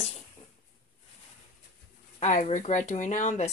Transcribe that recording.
I regret doing it on this.